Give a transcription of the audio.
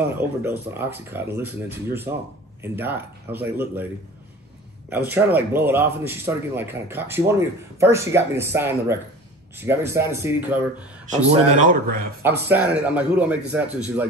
Overdosed on OxyContin listening to your song and died. I was like, look, lady. I was trying to like blow it off, and then she started getting like kind of cocky. She wanted me to, first she got me to sign the record. She got me to sign the CD cover. She wanted that autograph. I'm signing it. I'm like, who do I make this out to? She's like,